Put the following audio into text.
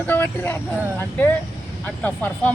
అంటే అట్లా పర్ఫార్మ్.